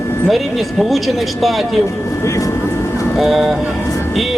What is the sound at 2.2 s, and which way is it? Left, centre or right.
Speech, left.